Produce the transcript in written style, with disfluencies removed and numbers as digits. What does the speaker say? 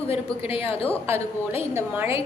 வெறுப்பு கிடையாதோ அதுபோல இந்த மழை.